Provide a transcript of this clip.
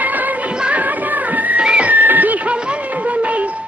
ఇహమందునే.